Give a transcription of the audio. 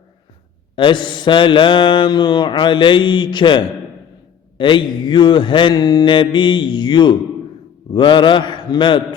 Esselamu aleyke eyyühen nebiyyü ve.